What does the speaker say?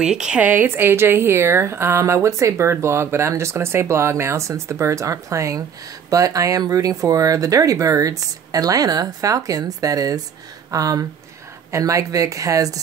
Week. Hey, it's AJ here. I would say bird blog, but I'm just going to say blog now since the birds aren't playing. But I am rooting for the Dirty Birds, Atlanta Falcons, that is. And Mike Vick has